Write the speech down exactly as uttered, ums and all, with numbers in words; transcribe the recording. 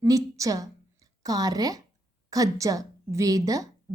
ನಿಚ್ಚ, ಕಾರ್ಯ, ಕಜ್ಜ, ವೇದ.